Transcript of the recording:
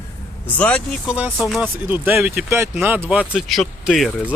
Задні колеса у нас ідуть 9,5 на 24.